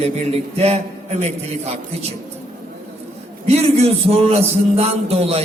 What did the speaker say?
Birlikte emeklilik hakkı çıktı. Bir gün sonrasından dolayı.